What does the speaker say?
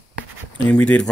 And we did